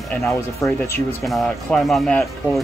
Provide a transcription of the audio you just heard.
And I was afraid that she was gonna climb on that, pull her